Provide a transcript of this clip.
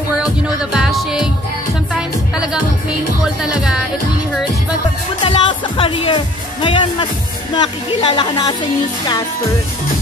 World, the bashing. Sometimes talagang painful talaga. It really hurts. But Punta lang ako sa career. Ngayon, mas nakikilala ka na as a newscaster.